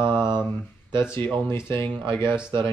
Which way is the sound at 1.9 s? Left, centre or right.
Right.